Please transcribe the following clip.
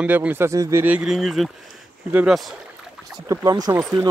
Yapın isterseniz dereye girin yüzün. Şurada biraz pislik toplanmış ama suyun.